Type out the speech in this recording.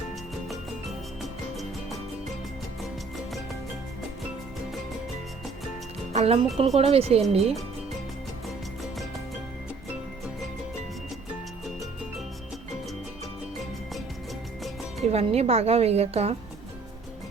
అల్లం ముక్కలు కూడా వేసేయండి. ఇవన్నీ బాగా వేగాక.